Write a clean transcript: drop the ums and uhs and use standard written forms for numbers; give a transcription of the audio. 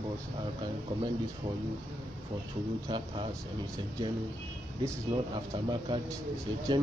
I can recommend this for you for Toyota parts, and it's a genuine. This is not aftermarket, it's a genuine.